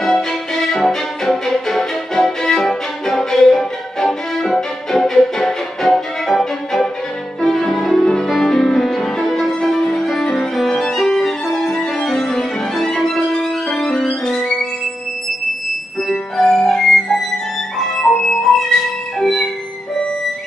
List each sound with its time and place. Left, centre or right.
0.0 s music: centre
16.1 s music: centre
18.0 s music: centre
19.1 s music: centre